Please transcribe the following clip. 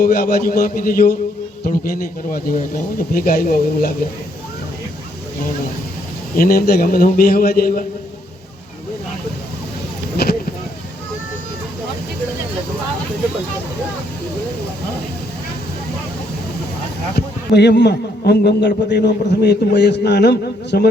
હવે આ બાજુમાં આપી દેજો, થોડુંક એને કરવા દેવાય, એટલે હું ભેગા આવ્યા હોય એવું લાગે. ના ના, એને એમ થાય કે અમે તો હું બે હવા જ આવ્યા. મહ્યમમાં ઓમ ગમ ગણપતિ નો પ્રથમ હેતુ વય સ્નાનમ.